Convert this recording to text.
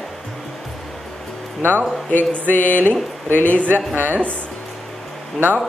Now exhaling, release the hands. Now.